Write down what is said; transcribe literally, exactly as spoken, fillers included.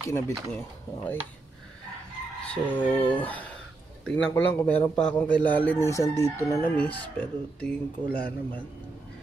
Kinabit niyo. Okay. So, tingnan ko lang kung meron pa akong kailalinisan dito na na-miss, pero tingin ko wala naman.